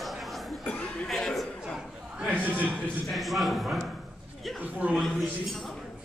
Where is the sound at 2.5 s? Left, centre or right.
Right.